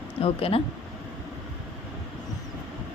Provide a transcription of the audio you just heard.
ఓకేనా?